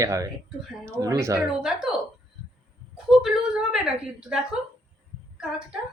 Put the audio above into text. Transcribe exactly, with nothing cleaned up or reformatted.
হবে। একটু, হ্যাঁ, ও অনেকটা রোগা তো, খুব লুজ হবে না কিন্তু। দেখো কাঁধটা।